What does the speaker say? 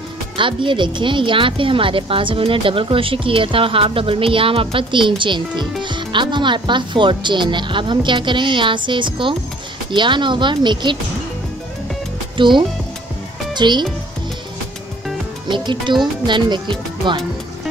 अब ये देखें, यहाँ पे हमारे पास जब हमने डबल क्रोशे किया था हाफ डबल में, यहाँ हमारे पास 3 चेन थी, अब हमारे पास 4 चेन है। अब हम क्या करेंगे, यहाँ से इसको yarn over, make it 2 3, make it 2, then make it 1।